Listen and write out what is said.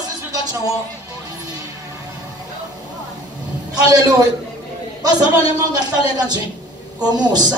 Izwi likaJehova. Haleluya. Bazalwane, uma ungahlaleka nje ngomusa.